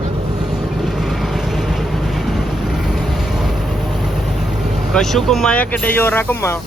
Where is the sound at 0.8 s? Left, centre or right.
Centre.